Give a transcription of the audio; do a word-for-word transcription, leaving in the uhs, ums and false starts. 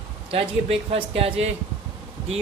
তো আজকে ব্রেকফাস্টে আছে। ডিম।